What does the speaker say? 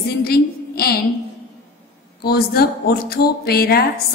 Ring and cause the ortho para.